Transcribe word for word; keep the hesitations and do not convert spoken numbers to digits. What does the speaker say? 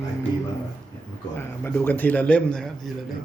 หลายปีมากเนี่ยเมื่อก่อน อ่ามาดูกันทีละเล่มนะครับทีละเล่ม